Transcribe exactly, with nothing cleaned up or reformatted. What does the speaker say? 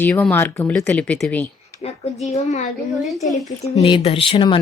జీవ మార్గములు తెలిపితివి. నాకు జీవ మార్గములు తెలిపితివి. నీ దర్శనం.